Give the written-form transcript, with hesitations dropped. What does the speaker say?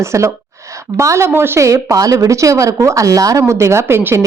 బాలమోషే పాలు విడిచే వరకు అల్లారముద్దుగా పెంచింది.